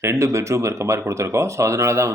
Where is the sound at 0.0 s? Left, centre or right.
Right.